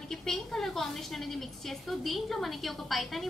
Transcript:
మనకి pink colour combination అనేది mix చేస్తూ దీంట్లో మనకి ఒక పైథానీ.